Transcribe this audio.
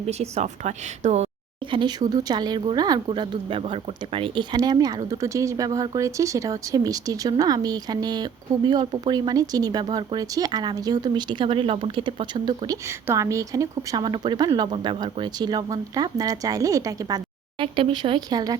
বেশি সফট হয়। তো এখানে শুধু চালের গুঁড়া আর গুঁড়া দুধ ব্যবহার করতে পারি। এখানে আমি আরও দুটো জিনিস ব্যবহার করেছি, সেটা হচ্ছে মিষ্টির জন্য আমি এখানে খুবই অল্প পরিমাণে চিনি ব্যবহার করেছি। আর আমি যেহেতু মিষ্টি খাবারে লবণ খেতে পছন্দ করি, তো আমি এখানে খুব সামান্য পরিমাণ লবণ ব্যবহার করেছি। লবণটা আপনারা চাইলে এটাকে বাদ। একটা বিষয়ে খেয়াল রাখতে।